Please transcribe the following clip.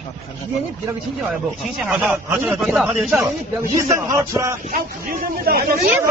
眼睛闭那个清醒了不？清醒哈，眼睛闭到，医生好吃了。医生没到。